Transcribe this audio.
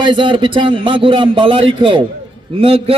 Adviser बिथां मागुराम बालारिखौ नोगोद।